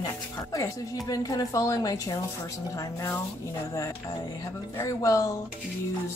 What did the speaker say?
Next part. Okay, so if you've been kind of following my channel for some time now, you know that I have a very well used